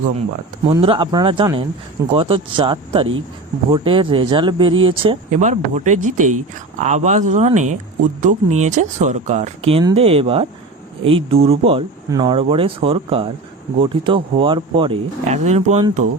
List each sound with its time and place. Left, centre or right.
0.8 s speech: right